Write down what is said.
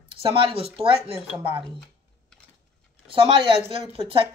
Somebody was threatening somebody. Somebody that's very protective.